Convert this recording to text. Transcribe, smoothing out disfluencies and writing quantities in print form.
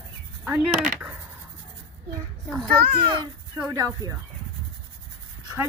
Under coated Philadelphia. Try.